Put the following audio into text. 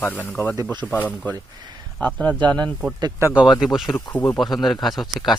পারবেন গবাদি পশু পালন করে। আপনারা জানেন প্রত্যেকটা গবাদি পশুর খুবই পছন্দের ঘাস হচ্ছে।